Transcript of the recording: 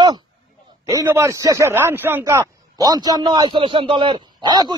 3 over শেষে run সংখ্যা 55, isolation দলের 1।